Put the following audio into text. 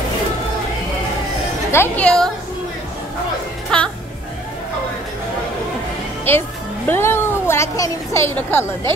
Thank you. Huh? It's blue, and I can't even tell you the color. They